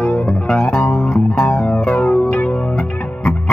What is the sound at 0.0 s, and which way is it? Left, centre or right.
Music, left.